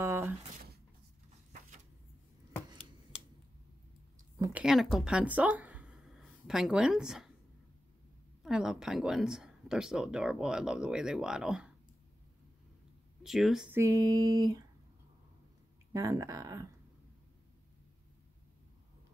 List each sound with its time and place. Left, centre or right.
0.0 s a sound: centre
4.4 s speech: centre
8.4 s speech: centre
13.2 s speech: centre
15.9 s speech: centre